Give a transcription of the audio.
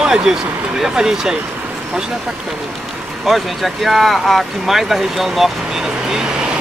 Edilson, explica pra gente aí. Pode olhar pra câmera. Ó, gente, aqui é a que mais da região norte de Minas aqui.